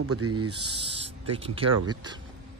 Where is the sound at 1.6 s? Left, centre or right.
Right.